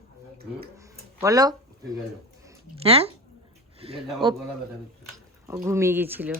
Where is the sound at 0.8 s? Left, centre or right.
Centre.